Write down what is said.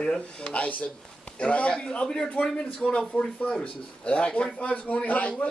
I said, and I'll be there in 20 minutes going down 45. I says, 45's going the other way.